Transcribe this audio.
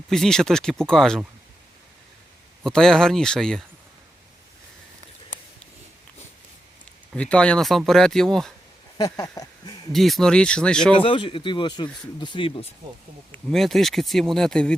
Пізніше трошки покажемо. Ота я гарніша є. Вітання насамперед йому. Дійсно річ знайшов. Я казав, що до срібла. Ми трішки ці монети від.